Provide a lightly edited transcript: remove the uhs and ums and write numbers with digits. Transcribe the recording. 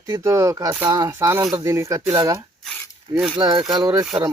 కత్తితో సాన ఉంటుంది దీనికి, కత్తిలాగా ఇట్లా కలవరిస్తారు.